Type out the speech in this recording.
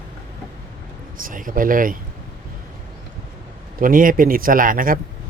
ใส่เข้าไปเลย ตัวนี้ให้เป็นอิสระนะครับ